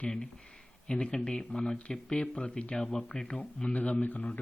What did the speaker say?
చేయండి. ఎందుకంటే మనం చెప్పే ప్రతి జాబ్ అప్డేటు ముందుగా మీకు.